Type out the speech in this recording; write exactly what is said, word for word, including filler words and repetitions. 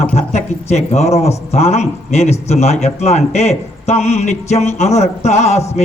భర్తకిచ్చే గౌరవ స్థానం నేను ఇస్తున్నా. ఎట్లా అంటే తం నిత్యం అనురక్తాస్మి.